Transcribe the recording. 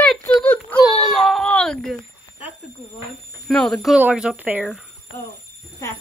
To the gulag! That's the gulag. No, the gulag's up there. Oh.